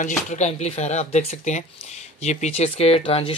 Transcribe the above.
Transistor का amplifier है, आप देख सकते हैं ये पीछे इसके ट्रांजिस्टर।